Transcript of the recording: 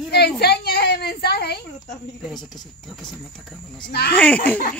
Enseña ese mensaje ahí. Pero creo que se me está cayendo la.